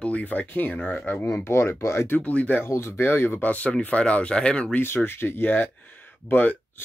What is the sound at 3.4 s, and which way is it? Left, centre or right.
Speech, left.